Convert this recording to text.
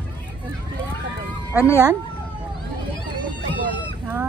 Ano yan? Ah.